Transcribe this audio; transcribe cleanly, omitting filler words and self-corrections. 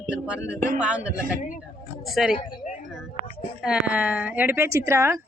பிறந்தது பாவந்தூரில் கட்டிக்கிட்டாங்க. சரி. என்னோட பேர் சித்ரா.